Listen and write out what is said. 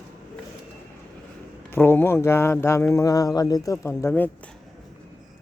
Promo, ang daming mga kan dito, pandamit.